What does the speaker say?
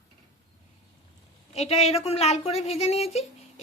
এটা এরকম লাল করে ভেজে নিয়েছি।